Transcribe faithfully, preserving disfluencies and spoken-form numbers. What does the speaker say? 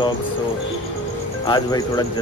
सो आज भाई थोड़ा।